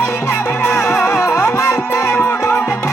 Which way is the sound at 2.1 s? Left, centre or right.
Left.